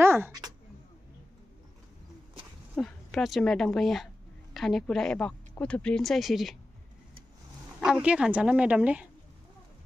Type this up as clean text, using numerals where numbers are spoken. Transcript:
प्राचु म्याडमको यहाँ खानेकुरा भक्कु थुप्रिन्छ यसरी। अब के खान्छ होला म्याडमले?